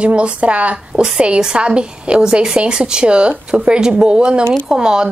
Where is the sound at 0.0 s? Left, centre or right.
Right.